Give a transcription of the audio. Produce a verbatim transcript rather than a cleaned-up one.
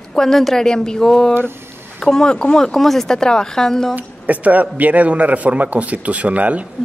¿Cuándo entraría en vigor? ¿Cómo, cómo, cómo se está trabajando? Esta viene de una reforma constitucional.